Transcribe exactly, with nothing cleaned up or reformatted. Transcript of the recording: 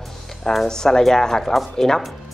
à, Salaya hoặc là ốc inox.